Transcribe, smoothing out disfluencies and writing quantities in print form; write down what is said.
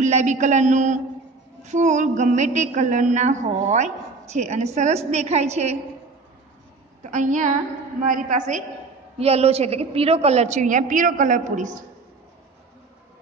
ગુલાબી કલરનું ફૂલ ગમે તે કલરના હોય છે અને સરસ દેખાય છે. તો અહીંયા મારી પાસે યલો છે, એટલે કે પીળો કલર છે. અહીંયા પીળો કલર પૂરીશ.